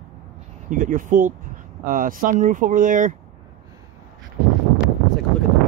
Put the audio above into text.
You got your full sunroof over there. Let's take a look at the